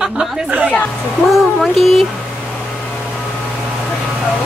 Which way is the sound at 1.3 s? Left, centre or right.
Centre.